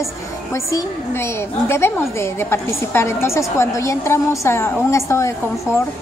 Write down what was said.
Pues sí, debemos de participar. Entonces, cuando ya entramos a un estado de confort,